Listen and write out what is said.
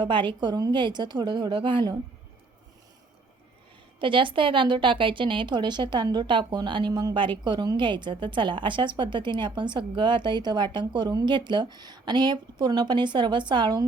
बारीक करून घ्यायचं थोडं थोडं घालून. तर जास्त हे तांदूळ टाकायचे नाही, थोडेसे तांदूळ टाकून आणि मग बारीक करून घ्यायचं. तर चला अशाच पद्धतीने आपण सगळं आता इथं वाटण करून घेतलं आणि हे पूर्णपणे सर्व चाळून.